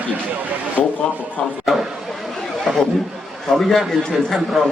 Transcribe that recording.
กิจองค์กรปกครองแล้ว ผมขออนุญาตเรียนเชิญท่านรอง